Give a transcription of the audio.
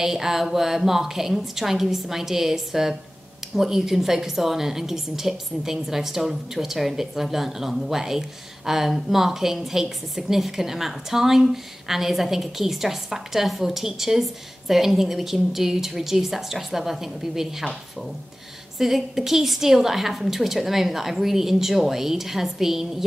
Were marking, to try and give you some ideas for what you can focus on and give you some tips and things that I've stolen from Twitter and bits that I've learned along the way. Marking takes a significant amount of time and is, I think, a key stress factor for teachers. So anything that we can do to reduce that stress level, I think, would be really helpful. So the key steal that I have from Twitter at the moment that I've really enjoyed has been